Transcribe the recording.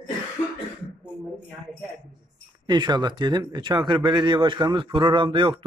Konuları nihayete erdireceğiz. İnşallah diyelim. Çankırı Belediye Başkanımız programda yoktu.